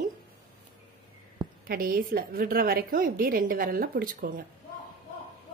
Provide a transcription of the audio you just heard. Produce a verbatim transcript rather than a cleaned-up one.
கடைசியில் விடுற வரைக்கும் இப்படி ரெண்டு விரல்ல பிடிச்சிக்கோங்க.